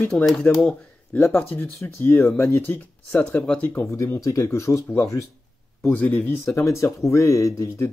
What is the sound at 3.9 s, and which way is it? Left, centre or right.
Speech, left.